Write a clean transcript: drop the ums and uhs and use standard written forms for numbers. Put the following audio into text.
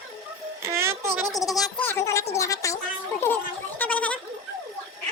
আর তো এখানে টিভি দেখে যাচ্ছে, এখন তো ওনার টিভি দেখার টাইম। বলে ফেলো।